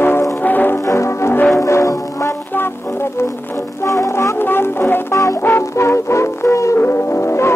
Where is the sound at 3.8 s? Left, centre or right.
Left.